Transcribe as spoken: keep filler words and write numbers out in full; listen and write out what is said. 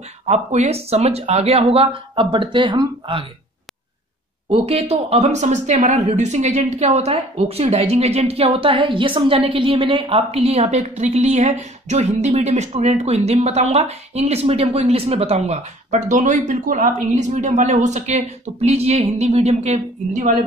आपको ये समझ आ गया होगा। अब बढ़ते हैं हम आगे। ओके, तो अब हम समझते हैं हमारा रिड्यूसिंग एजेंट क्या होता है, ऑक्सीडाइजिंग एजेंट क्या होता है। ये समझाने के लिए मैंने आपके लिए यहाँ पे एक ट्रिक ली है, जो हिंदी मीडियम स्टूडेंट को हिंदी में बताऊंगा, इंग्लिश मीडियम को इंग्लिश में बताऊंगा, बट दोनों ही बिल्कुल आप इंग्लिश मीडियम वाले हो सके तो प्लीज ये हिंदी मीडियम के हिंदी वाले।